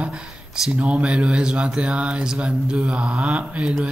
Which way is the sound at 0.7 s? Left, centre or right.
Right.